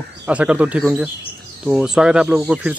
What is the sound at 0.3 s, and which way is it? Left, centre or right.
Speech, centre.